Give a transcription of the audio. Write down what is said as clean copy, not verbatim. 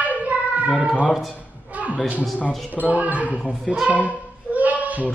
Ik werk hard, bezig met Status Pro, ik wil gewoon fit zijn. Hoort.